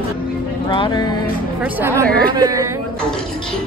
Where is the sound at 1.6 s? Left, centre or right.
Centre.